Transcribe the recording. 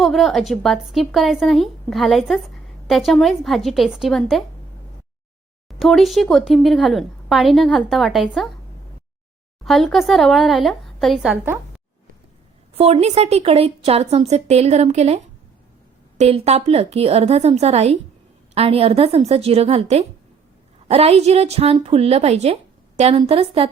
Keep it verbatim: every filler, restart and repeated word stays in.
खोबरं अजिबात स्किप करायचं नाही, घालायचंच, त्याच्यामुळेच भाजी टेस्टी बनते. थोडीशी कोथिंबीर घालून पाणी न घालता वाटायचं. हलकसं रवाळ राहिलं तरी चालतं. फोडणीसाठी कढईत चार चमचे तेल गरम केलंय. तेल तापलं की अर्धा चमचा राई आणि अर्धा चमचा जिरं घालते. राई जिरं छान फुललं पाहिजे, त्यानंतरच त्यात.